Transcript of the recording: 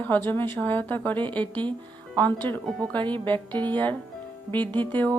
হজমে সহায়তা করে। এটি অন্ত্রের উপকারী ব্যাকটেরিয়ার বৃদ্ধিতেও।